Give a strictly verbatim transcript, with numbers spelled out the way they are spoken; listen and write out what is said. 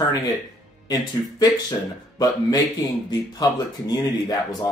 Turning it into fiction, but making the public community that was